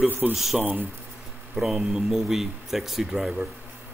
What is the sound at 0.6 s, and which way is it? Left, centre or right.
Speech, right.